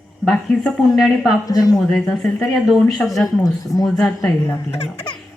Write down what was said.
बाकीचं पुण्य आणि पाप जर मोजायचं असेल तर या दोन शब्दात मोजता येईल आपल्याला.